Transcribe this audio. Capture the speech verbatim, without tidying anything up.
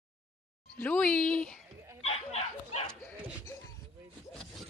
Louis.